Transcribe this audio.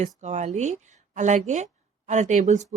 చేసుకోవాలి. అలాగే అర టేబుల్ స్పూన్.